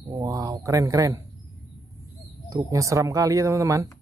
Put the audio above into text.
Wow, keren-keren. Truknya seram kali ya teman-teman.